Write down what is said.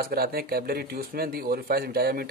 कराते हैं capillary tubes में। The orifice diameter.